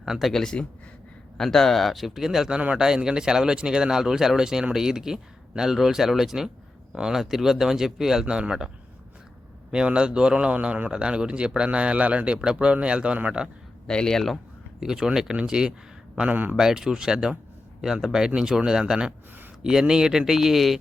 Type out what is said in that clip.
అంతా కలిసి అంతా షిఫ్ట్ కింద వెళ్తున్నాను అనమాట. ఎందుకంటే సెలవులు వచ్చినాయి కదా, 4 రోజులు సెలవులు వచ్చినాయి అనమాట. ఈద్కి 4 రోజులు సెలవులు వచ్చినాయి, అలా తిరిగి వద్దామని చెప్పి వెళ్తున్నాం అనమాట. మేము ఉన్నది దూరంలో ఉన్నాం అనమాట. దాని గురించి ఎప్పుడన్నా వెళ్ళాలంటే ఎప్పుడెప్పుడు వెళ్తాం అనమాట, డైలీ వెళ్ళాం. ఇక చూడండి, ఇక్కడ నుంచి మనం బయట షూట్ చేద్దాం. ఇదంతా బయట నుంచి చూడండి ఇదంతానే. ఇవన్నీ ఏంటంటే ఈ.